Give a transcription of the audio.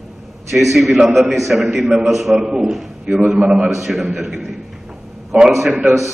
చేసి వీళ్ళందరినీ 17 మెంబర్స్ వరకు ఈరోజు మనం అరెస్ట్ చేయడం జరిగింది. Call centres.